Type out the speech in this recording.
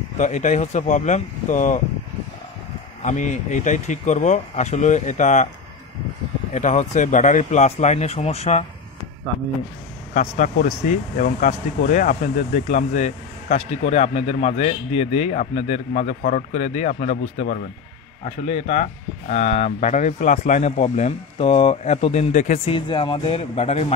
তো এটাই হচ্ছে প্রবলেম। তো আমি এইটাই ঠিক করব। আসলে এটা হচ্ছে ব্যাটারি প্লাস লাইনের সমস্যা। তো আমি কাজটা করেছি এবং কাজটি করে আপনাদের দেখলাম যে কাজটি করে আপনাদের মাঝে দিয়ে দিই, আপনাদের মাঝে ফরওয়ার্ড করে দিই, আপনারা বুঝতে পারবেন। আসলে এটা ব্যাটারি প্লাস লাইনে প্রবলেম। তো এতদিন দেখেছি যে আমাদের ব্যাটারি।